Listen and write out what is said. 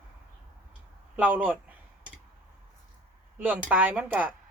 เล่าโลด เรื่องตายมันก็